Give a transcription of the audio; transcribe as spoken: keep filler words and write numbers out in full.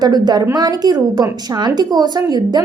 అతడు ధర్మానికి రూపం. శాంతి కోసం యుద్ధం.